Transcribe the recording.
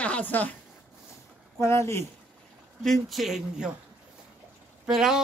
Casa, quella lì, l'incendio. Però.